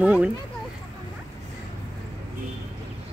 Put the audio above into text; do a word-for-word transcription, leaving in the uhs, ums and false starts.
Moon.